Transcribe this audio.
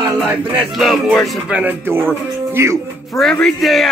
My life, and that's love, worship, and adore you. For every day.